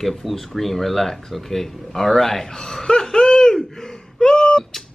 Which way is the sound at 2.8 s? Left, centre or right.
Left.